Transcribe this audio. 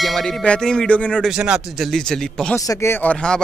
हमारी बेहतरीन वीडियो की नोटिफिकेशन आप जल्दी से जल्दी पहुंच सके। और हाँ।